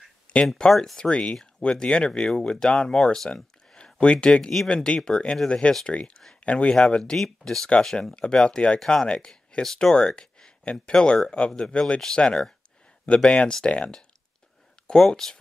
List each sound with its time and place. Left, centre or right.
0.6 s speech: centre
14.9 s speech: centre